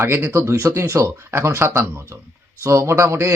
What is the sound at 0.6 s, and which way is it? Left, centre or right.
Speech, right.